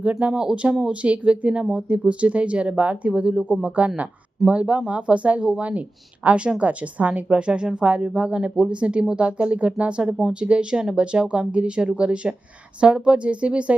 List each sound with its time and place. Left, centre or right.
0.0 s speech: right
7.3 s speech: right